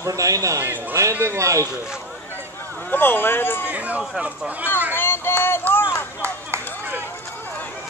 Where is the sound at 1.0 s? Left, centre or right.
Right.